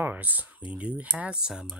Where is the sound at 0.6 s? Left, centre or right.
Right.